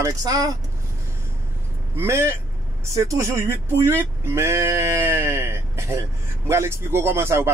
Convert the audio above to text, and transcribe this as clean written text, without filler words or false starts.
Avèk sa. Men, se toujou 8 pou 8, men m pral eksplike w kòman sa yo.